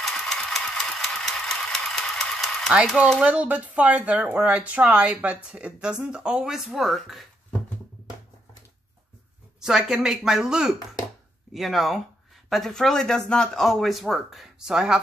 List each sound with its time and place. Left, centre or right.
0.0 s a sound: centre
3.2 s speech: right
5.7 s speech: centre
6.7 s speech: centre
9.6 s speech: centre
11.5 s speech: centre
12.7 s speech: centre
13.7 s speech: centre